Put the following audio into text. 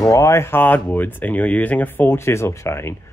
Dry hardwoods and you're using a full chisel chain,